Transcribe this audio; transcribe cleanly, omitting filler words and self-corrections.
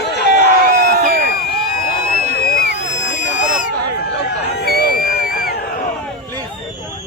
Please.